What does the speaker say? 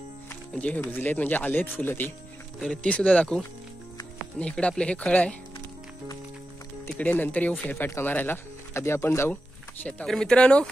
म्हणजे रुजलेत, म्हणजे आलेत फुलं ती, तर ती सुद्धा दाखवू. आणि इकडे आपलं हे खळं आहे, तिकडे नंतर येऊ फेरफटका मारायला, आधी आपण जाऊ शेतात. तर मित्रांनो.